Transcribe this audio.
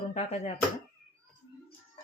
टाकायचं आहे आपल्याला.